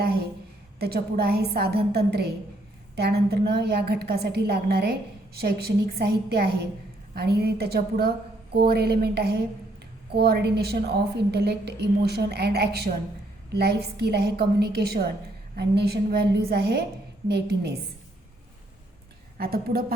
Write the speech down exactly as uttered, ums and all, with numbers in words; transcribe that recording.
आहे. त्याच्या पुढं आहे साधन तंत्रे. त्यानंतरनं या घटकासाठी लागणारे शैक्षणिक साहित्य आहे आणि त्याच्या पुढं कोअर एलिमेंट आहे coordination of intellect, emotion and action. Life skill आहे कम्युनिकेशन आणि नेशन व्हॅल्यूज आहे नेटीनेस. आता पुढं.